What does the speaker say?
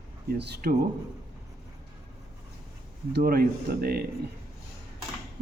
ಎಷ್ಟು ದೊರೆಯುತ್ತದೆ?